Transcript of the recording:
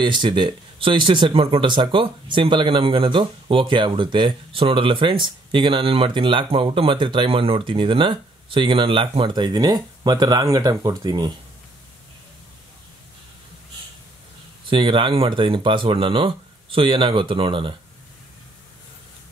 ಎಷ್ಟಿದೆ. ಸೊ ಇಷ್ಟು ಸೆಟ್ ಮಾಡ್ಕೊಂಡ್ರೆ ಸಾಕು, ಸಿಂಪಲ್ ಆಗಿ ನಮ್ಗೆ ಅನ್ನೋದು ಓಕೆ ಆಗ್ಬಿಡುತ್ತೆ. ಸೊ ನೋಡ್ರಲ್ಲ ಫ್ರೆಂಡ್ಸ್, ಈಗ ನಾನೇನು ಮಾಡ್ತೀನಿ, ಲಾಕ್ ಮಾಡ್ಬಿಟ್ಟು ಮತ್ತೆ ಟ್ರೈ ಮಾಡಿ ನೋಡ್ತೀನಿ ಇದನ್ನ. ಸೊ ಈಗ ನಾನು ಲಾಕ್ ಮಾಡ್ತಾ ಇದ್ದೀನಿ, ಮತ್ತೆ ರಾಂಗ್ ಅಟೆಂಪ್ಟ್ ಕೊಡ್ತೀನಿ. ಸೊ ಈಗ ರಾಂಗ್ ಮಾಡ್ತಾ ಇದ್ದೀನಿ ಪಾಸ್ವರ್ಡ್ ನಾನು. ಸೊ ಏನಾಗುತ್ತೋ ನೋಡೋಣ.